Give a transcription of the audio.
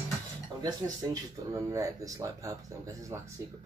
I'm guessing this thing she's putting on her neck, this like purple thing, I'm guessing it's like a secret.